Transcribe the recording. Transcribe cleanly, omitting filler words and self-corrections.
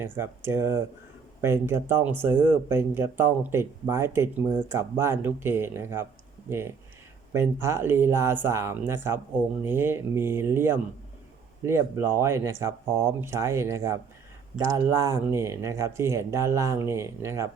นะครับ เจอเป็นจะต้องซื้อเป็นจะต้องติดไม้ติดมือกลับบ้านทุกทีนะครับนี่ เป็นพระลีลาสามนะครับ องค์นี้มีเลี่ยม เรียบร้อยนะครับ พร้อมใช้นะครับ ด้านล่างนี่นะครับ ที่เห็นด้านล่างนี่นะครับ